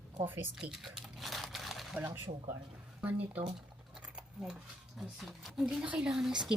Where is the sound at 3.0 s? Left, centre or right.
Centre.